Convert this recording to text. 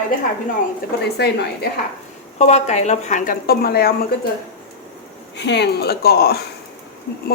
เด้อค่ะพี่น้องจะบ่ได้ใส่หน่อยเด้อค่ะ เพราะว่าไก่เราผ่านการต้มมาแล้ว มันก็จะ แห้งแล้วก็